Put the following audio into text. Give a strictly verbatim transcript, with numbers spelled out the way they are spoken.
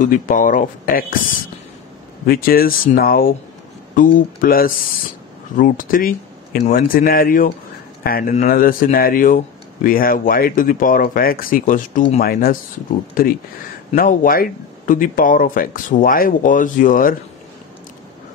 To the power of x, which is now two plus root three in one scenario, and in another scenario we have y to the power of x equals two minus root three. Now y to the power of x, y was your